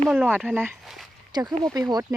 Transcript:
บ่รอดพะนะ เจ้าคือบ่ไปหดแหน่